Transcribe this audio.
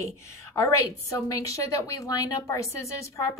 All right, so make sure that we line up our scissors properly.